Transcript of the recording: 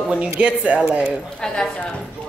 When you get to LA. I got y'all.